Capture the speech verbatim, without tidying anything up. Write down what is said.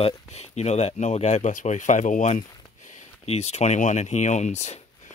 But you know that Noah guy, Busboy five oh one, he's twenty-one and he owns